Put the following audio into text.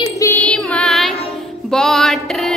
Be my water.